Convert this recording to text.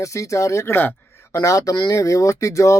80 4 એકડા. અને આ તમને વ્યવસ્થિત જવાબ.